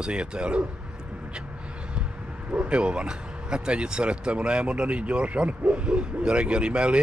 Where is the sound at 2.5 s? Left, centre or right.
Right.